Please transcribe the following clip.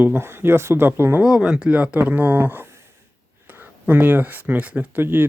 Я сюди планував вентилятор, но не є смислі. Тоді.